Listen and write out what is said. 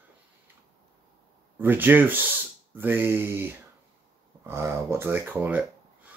Reduce the, what do they call it?